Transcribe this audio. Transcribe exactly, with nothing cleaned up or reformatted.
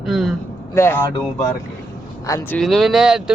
അല്ലേ? ആട് മുബാറക്ക്. അൻസിബിന് പിന്നെ എട്ട്.